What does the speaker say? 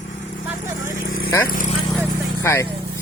บ้านเพื่อนเลย ฮะ บ้านเพื่อน ใคร